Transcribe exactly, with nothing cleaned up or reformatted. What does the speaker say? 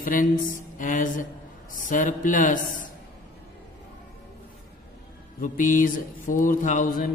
Difference as surplus rupees four thousand.